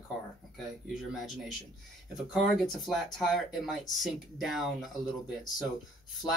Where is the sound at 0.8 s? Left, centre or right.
Centre.